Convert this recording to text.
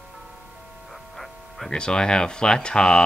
Okay, so I have Flat Top.